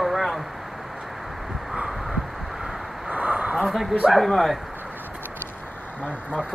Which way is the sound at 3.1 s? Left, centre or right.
Right.